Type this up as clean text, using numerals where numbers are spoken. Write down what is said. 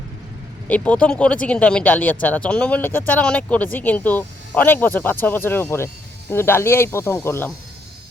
এই প্রথম করেছি কিন্তু আমি ডালিয়ার চারা। চন্দ্রমল্লিকার চারা অনেক করেছি, কিন্তু অনেক বছর, 5-6 বছরের উপরে, কিন্তু ডালিয়াই প্রথম করলাম।